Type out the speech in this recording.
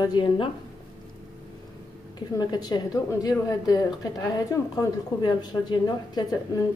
ديالنا كيف ما كتشاهدوا. نديروا هاد القطعة هذه ونبقاو ندلكوا بها البشرة ديالنا واحد 3 من.